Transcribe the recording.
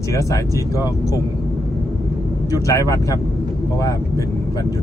เชื้อสายจีนก็คง หยุดหลายวันครับ เพราะว่าเป็นวันหยุด